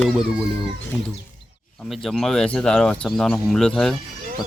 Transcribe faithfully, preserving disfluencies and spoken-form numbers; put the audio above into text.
એવું બધું બોલ્યો ઊંધું. અમે જમવા બેસે તારો અચમતાનો હુમલો થયો.